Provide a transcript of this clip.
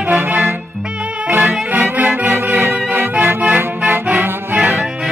(no speech)